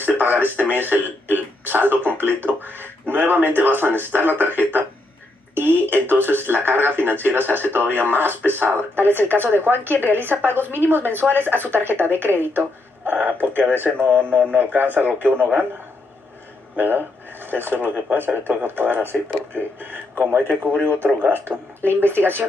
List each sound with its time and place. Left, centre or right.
0.0 s a sound: right
0.8 s a woman's voice: right
5.5 s a woman's voice: right
16.7 s a woman's voice: right